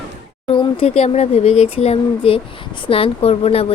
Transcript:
Room থেকে আমরা ভেবে গেছিলাম যে স্নান করব না।